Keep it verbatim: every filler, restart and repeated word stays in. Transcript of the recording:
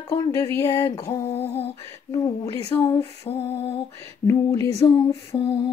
Qu'on devient grand, nous les enfants, nous les enfants.